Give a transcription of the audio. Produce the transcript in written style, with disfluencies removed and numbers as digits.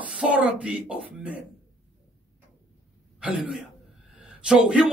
Authority of men. Hallelujah. So he